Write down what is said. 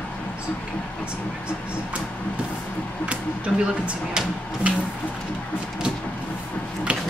So we can have easier access. Don't be looking, CBO.